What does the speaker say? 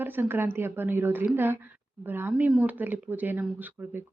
ಮಕರ ಸಂಕ್ರಾಂತಿ ಹಬ್ಬನೂ ಇರೋದ್ರಿಂದ ಬ್ರಾಹ್ಮಿ ಮುಹೂರ್ತದಲ್ಲಿ ಪೂಜೆಯನ್ನು ಮುಗಿಸ್ಕೊಳ್ಬೇಕು.